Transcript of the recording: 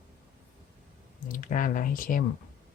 เน้นก้านแล้วให้เข้ม